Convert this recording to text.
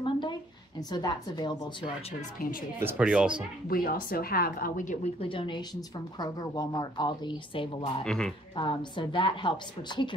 Monday. And so that's available to our Choice Pantry folks. That's pretty awesome. We also have, we get weekly donations from Kroger, Walmart, Aldi, Save-A-Lot. So that helps particularly.